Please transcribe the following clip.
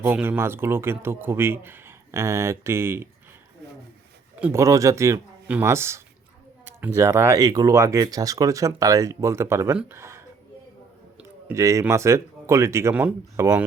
এবং এই মাছগুলো কিন্তু খুবই একটি বড় জাতির মাছ। যারা এগুলো আগে চাষ করেছেন তারাই বলতে পারবেন যে এই মাছের কোয়ালিটি কেমন এবং।